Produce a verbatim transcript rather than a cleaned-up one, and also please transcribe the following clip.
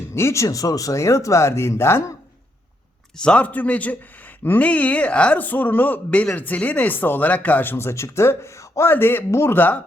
Niçin sorusuna yanıt verdiğinden zarf tümleci neyi her sorunu belirtili nesne olarak karşımıza çıktı. O halde burada.